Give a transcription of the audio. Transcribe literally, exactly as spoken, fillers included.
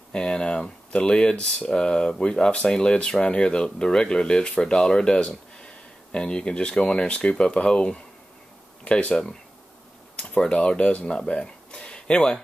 And um, the lids, uh, we I've seen lids around here, the, the regular lids, for a dollar a dozen. And you can just go in there and scoop up a whole case of them for a dollar a dozen. Not bad. Anyway.